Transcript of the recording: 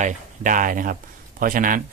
ได้นะครับ เพราะฉะนั้น